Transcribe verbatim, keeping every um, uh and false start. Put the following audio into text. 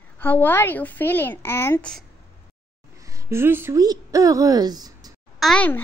How are you feeling, Aunt? Je suis heureuse. I'm.